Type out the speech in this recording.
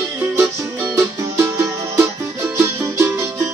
Me machuca. Eu tenho medo de